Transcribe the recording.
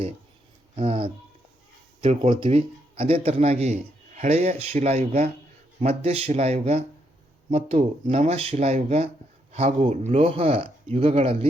ತಿಳ್ಕೊಳ್ತೀವಿ. ಅದೇ ಥರನಾಗಿ ಹಳೆಯ ಶಿಲಾಯುಗ, ಮಧ್ಯಶಿಲಾಯುಗ ಮತ್ತು ನವಶಿಲಾಯುಗ ಹಾಗೂ ಲೋಹ ಯುಗಗಳಲ್ಲಿ.